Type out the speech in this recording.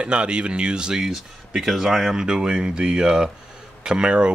Not even use these because I am doing the Camaro.